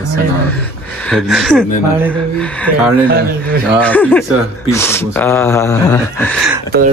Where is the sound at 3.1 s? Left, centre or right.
Right.